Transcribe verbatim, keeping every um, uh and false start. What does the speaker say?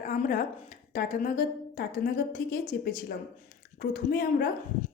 আমরা টাটানগর টাটানগর থেকে চেপেছিলাম। প্রথমে আমরা।